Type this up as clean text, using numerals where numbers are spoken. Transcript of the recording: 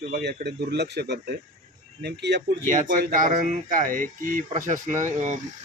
विभाग याकडे दुर्लक्ष करतंय. नेमकी या पुढची याचं उपाययोजना काय? कारण काय आहे की प्रशासन.